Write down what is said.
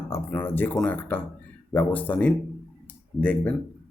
আপনারা যে কোনো একটা ব্যবস্থা নিন, দেখবেন।